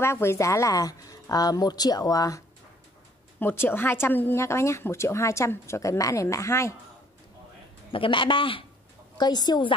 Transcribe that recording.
Bác với giá là 1 triệu 1 triệu 200 nha các bác nhá, 1 triệu 200 cho cái mã này, mã 2. Và cái mã 3, cây siêu.